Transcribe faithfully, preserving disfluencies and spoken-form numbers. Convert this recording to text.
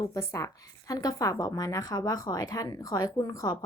อุปสรรค ท่านก็ฝากบอกมานะคะ ว่าขอให้ท่านขอให้คุณขอ